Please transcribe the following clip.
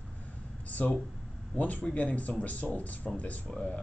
So once we're getting some results from this